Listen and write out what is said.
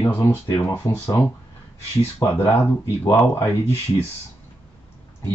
Nós vamos ter uma função x quadrado igual a e de x. E